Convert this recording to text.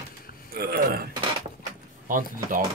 Ugh. Onto the dog.